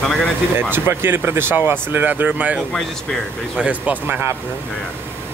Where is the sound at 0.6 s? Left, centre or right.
Right.